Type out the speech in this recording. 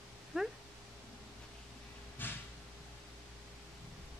응?